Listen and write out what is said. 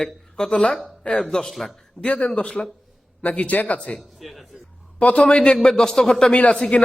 কত লাখ? 10 লাখ দিয়ে দেন, 10 লাখ। নাকি চেক আছে? প্রথমেই দেখবে দস্তখতটা মিল আছে কিনা।